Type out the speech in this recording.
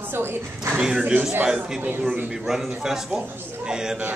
Be introduced by the people who are going to be running the festival, and